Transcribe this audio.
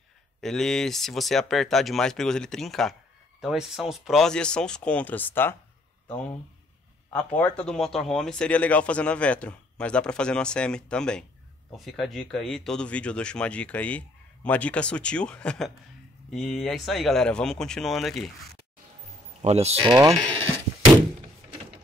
Ele, se você apertar demais, é perigoso ele trincar. Então esses são os prós e esses são os contras, tá? Então a porta do motorhome seria legal fazer na Vetro, mas dá pra fazer no ACM também. Então fica a dica aí, todo vídeo eu deixo uma dica aí, uma dica sutil. E é isso aí, galera, vamos continuando aqui. Olha só.